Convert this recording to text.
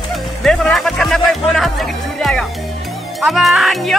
मेरे से मजाक मत करना, कोई फोन हाथ से छूट जाएगा। अब।